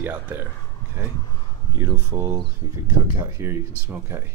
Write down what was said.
Out there, okay? Beautiful. You could cook out here, you can smoke out